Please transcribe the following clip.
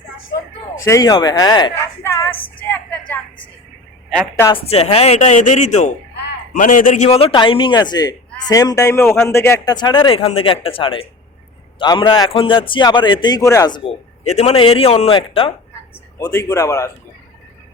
সেই হবে। হ্যাঁ, একটা আসছে, একটা যাচ্ছে। একটা আসছে, হ্যাঁ, এটা এদেরই তো। মানে এদের কি বলতো টাইমিং আছে, সেম টাইমে ওখান থেকে একটা ছাড়ে আর এখান থেকে একটা ছাড়ে। তো আমরা এখন যাচ্ছি, আবার এতেই করে আসবো। এতে মানে এরই অন্য একটা, ওতেই করে আবার আসবো।